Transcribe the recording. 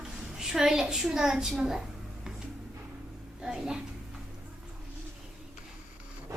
Şöyle şuradan açmalı. Böyle.